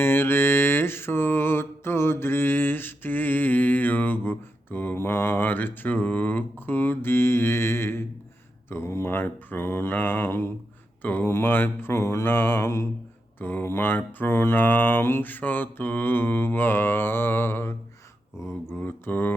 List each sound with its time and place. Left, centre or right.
0.0 s music: left
8.7 s speech: left
13.4 s speech: left
18.7 s mantra: left